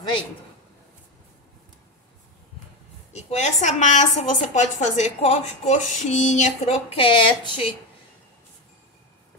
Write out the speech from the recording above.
Vendo? E com essa massa você pode fazer coxinha, croquete.